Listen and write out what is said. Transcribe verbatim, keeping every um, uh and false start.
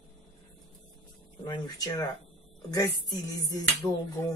Но они вчера гостили здесь долго.